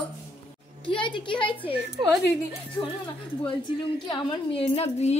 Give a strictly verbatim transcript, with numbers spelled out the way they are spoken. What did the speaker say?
কি হয়েছে কি হয়েছে? ও দিদি শোনো না, বলছিলাম কি আমার মেয়ের না বিয়ে।